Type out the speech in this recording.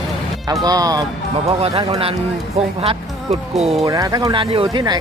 ครับก็มาพบกับท่านกำนันพงษ์พัฒน์กุดกูนะท่านกำนันอยู่ที่ไหน